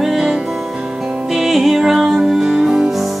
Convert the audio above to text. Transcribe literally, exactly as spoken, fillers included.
It he runs.